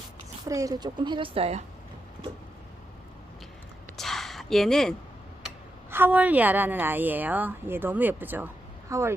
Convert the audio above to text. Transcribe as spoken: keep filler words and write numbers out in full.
스프레이를 조금 해줬어요. 자, 얘는 하월리아라는 아이예요. 얘 너무 예쁘죠? 하월.